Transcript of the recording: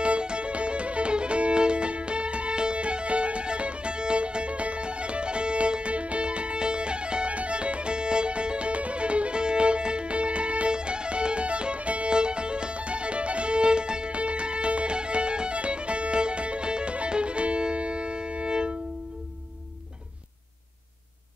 (no speech)